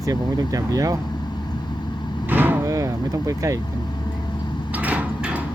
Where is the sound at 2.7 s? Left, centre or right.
Right.